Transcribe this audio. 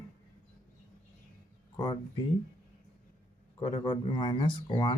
cot B, cot A cot B minus one.